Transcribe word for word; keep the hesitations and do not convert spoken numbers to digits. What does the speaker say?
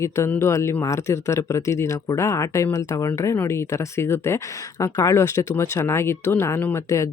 ತಂದು ಅಲ್ಲಿ ಮಾರ್ತಿರ್ತಾರೆ ಪ್ರತಿದಿನ ಕೂಡ. ಆ ಟೈಮಲ್ಲಿ ತಗೊಂಡ್ರೆ ನೋಡಿ ಈ ಥರ ಸಿಗುತ್ತೆ. ಕಾಳು ಅಷ್ಟೇ ತುಂಬ ಚೆನ್ನಾಗಿತ್ತು. ನಾನು ಮತ್ತು.